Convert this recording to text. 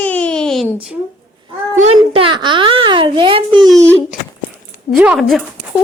Orange. কোনটা? আর rabbit. যা যা।